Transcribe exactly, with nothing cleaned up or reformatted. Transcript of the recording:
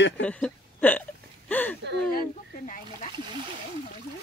Lên phút trên này mày bắt niệm chứ để hồi.